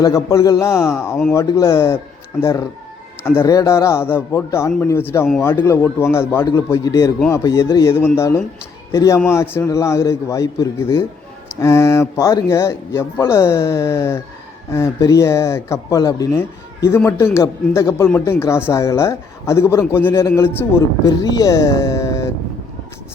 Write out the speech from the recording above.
சில கப்பல்கள்லாம் அவங்க வாட்டுக்குள்ள அந்த அந்த ரேடாராக அதை போட்டு ஆன் பண்ணி வச்சுட்டு அவங்க வாட்டுக்குள்ளே ஓட்டுவாங்க. அது பாட்டுக்குள்ளே போய்க்கிட்டே இருக்கும். அப்போ எதிர எது வந்தாலும் தெரியாமல் ஆக்சிடென்ட்லாம் ஆகிறதுக்கு வாய்ப்பு இருக்குது. பாருங்கள் எவ்வளோ பெரிய கப்பல் அப்படின்னு. இது மட்டும் இந்த கப்பல் மட்டும் கிராஸ் ஆகலை. அதுக்கப்புறம் கொஞ்ச நேரம் கழித்து ஒரு பெரிய.